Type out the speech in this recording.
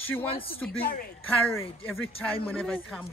She wants to be carried every time whenever I come.